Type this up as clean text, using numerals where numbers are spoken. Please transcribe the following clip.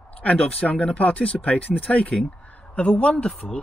And obviously I'm going to participate in the taking of a wonderful